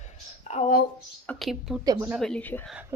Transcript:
આ વાવ આખી ભૂતે બનાવેલી છે.